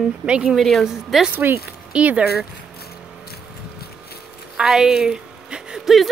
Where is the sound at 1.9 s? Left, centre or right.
Centre.